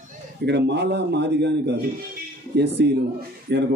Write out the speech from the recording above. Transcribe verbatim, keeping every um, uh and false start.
ఇక్కడ మాల మాదిగాని కాదు, ఎస్సీలు వెనక.